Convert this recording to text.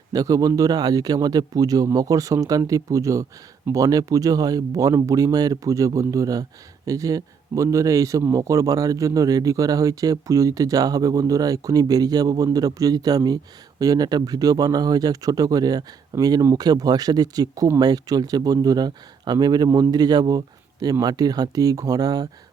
দেখো বন্ধুরা, আজকে আমাদের পুজো, মকর সংক্রান্তি পুজো। বনে পুজো হয়, বন বুড়িমায়ের পুজো বন্ধুরা। এই যে বন্ধুরা, এইসব মকর বানার জন্য রেডি করা হয়েছে। পুজো দিতে যাওয়া হবে বন্ধুরা, এক্ষুনি বেরিয়ে যাবো বন্ধুরা পুজো দিতে আমি। ওই জন্য একটা ভিডিও বানা হয়ে যাক ছোটো করে। আমি এই জন্য মুখে ভয়েসটা দিচ্ছি, খুব মাইক চলছে বন্ধুরা। আমি এবারে মন্দিরে যাব। এই মাটির হাতি, ঘোড়া।